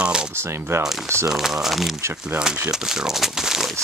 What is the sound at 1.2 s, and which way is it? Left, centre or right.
Speech, centre.